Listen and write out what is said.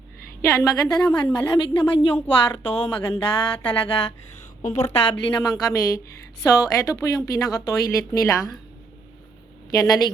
Yan, maganda naman. Malamig naman yung kwarto. Maganda talaga. Komportable naman kami. So, eto po yung pinaka-toilet nila. Yan, naligo.